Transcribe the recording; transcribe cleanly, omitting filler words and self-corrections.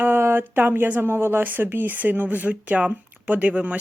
Там я замовила собі і сину взуття. Подивимось.